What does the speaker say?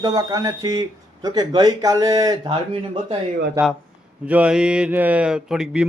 દવાખાનેથી તો કે ગઈકાલે ધાર્મીને બતાવી આવ્યા હતા. જો એ થોડીક બીમાર.